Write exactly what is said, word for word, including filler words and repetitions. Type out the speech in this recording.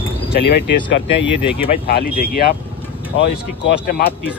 चलिए भाई टेस्ट करते हैं। ये देखिए भाई थाली देखिए आप, और इसकी कॉस्ट है मात्र तीस।